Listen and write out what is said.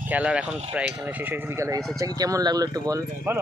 খেলার এখন প্রায় এখানে শেষ হয়েছে, বিকাল হয়ে গেছে। কি কেমন লাগলো একটু বল?